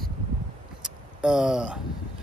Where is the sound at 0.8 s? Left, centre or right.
Centre.